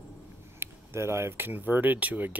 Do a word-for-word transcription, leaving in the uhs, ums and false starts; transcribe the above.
that I have converted to a